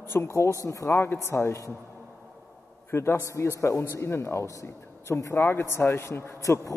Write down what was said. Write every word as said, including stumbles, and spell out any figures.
Zum großen Fragezeichen für das, wie es bei uns innen aussieht. Zum Fragezeichen, zur